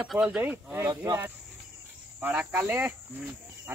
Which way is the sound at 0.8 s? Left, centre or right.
Right.